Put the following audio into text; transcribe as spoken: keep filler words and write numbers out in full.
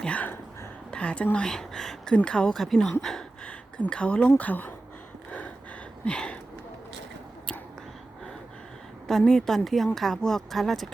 เดี๋ยว ถ่าจังหน่อย ขึ้นเขาค่ะพี่น้อง ขึ้นเขาลงเขา นี่ ตอนนี้ตอนเที่ยงค่ะ พวกข้าราช